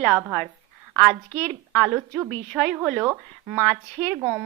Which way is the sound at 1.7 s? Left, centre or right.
Centre.